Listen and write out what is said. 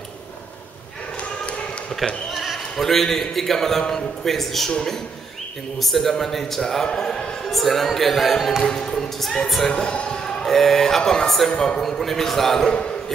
Okay. Molweni, igama lam nguKhwezi Shumi, ndingu-center manager apha. Siyanamkela eMbekweni Community Sports Center. Apha ngasemva kum kunemidlalo.